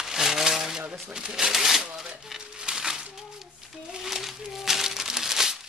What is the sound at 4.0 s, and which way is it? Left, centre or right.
Crumpling, centre.